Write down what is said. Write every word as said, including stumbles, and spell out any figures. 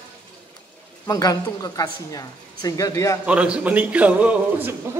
Menggantung kekasihnya sehingga dia Orang menikah, oh,